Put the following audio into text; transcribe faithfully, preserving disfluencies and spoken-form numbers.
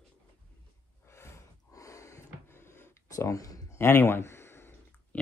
So, anyway.